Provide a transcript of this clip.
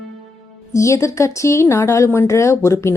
எதிர்க்கட்சி நாடாளுமன்ற உறுப்பினர்.